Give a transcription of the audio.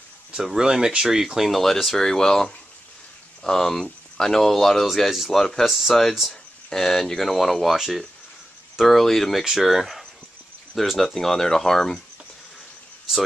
To really make sure you clean the lettuce very well. I know a lot of those guys use a lot of pesticides, and you're going to want to wash it thoroughly to make sure there's nothing on there to harm. So.